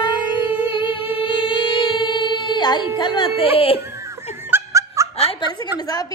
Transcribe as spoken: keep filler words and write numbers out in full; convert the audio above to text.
Ay, cálmate. Ay, parece que me estaba